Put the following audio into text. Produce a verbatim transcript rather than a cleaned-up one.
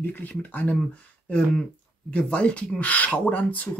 Wirklich mit einem ähm, gewaltigen Schaudern zurück.